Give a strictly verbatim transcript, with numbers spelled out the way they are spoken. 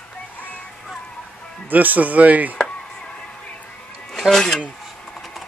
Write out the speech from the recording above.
This is a coating.